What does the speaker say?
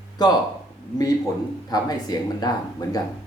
ก็มีผลทำให้เสียงมันด้านเหมือนกัน